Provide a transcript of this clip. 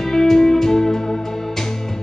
(no speech)